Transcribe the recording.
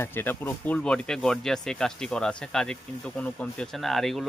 এটা পুরো ফুল বডিতে গর্জিয়াস এই কাজটি করা আছে, কাজে কিন্তু কোনো কমতি হচ্ছে না। আর এগুলো।